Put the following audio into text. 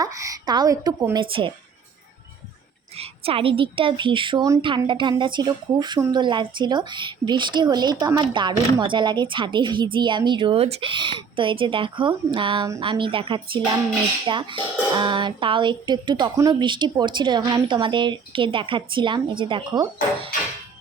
তাও একটু কমেছে। চারিদিকটা ভীষণ ঠান্ডা ঠান্ডা ছিল, খুব সুন্দর লাগছিল। বৃষ্টি হলেই তো আমার দারুণ মজা লাগে, ছাদে ভিজি আমি রোজ। তো এই যে দেখো, আমি দেখাচ্ছিলাম মেঘটা, তাও একটু একটু তখনও বৃষ্টি পড়ছিল যখন আমি তোমাদেরকে দেখাচ্ছিলাম। এই যে দেখো।